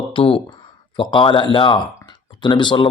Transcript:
ഫഖാല ലാ. മുത്തുനബി.